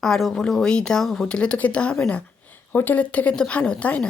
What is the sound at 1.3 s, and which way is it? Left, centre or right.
Speech, centre.